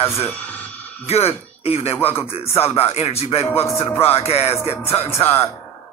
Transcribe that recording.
Good evening. Welcome to It's All About Energy, baby. Welcome to the broadcast. Getting tongue-tied.